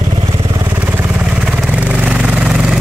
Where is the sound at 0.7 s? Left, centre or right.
Right.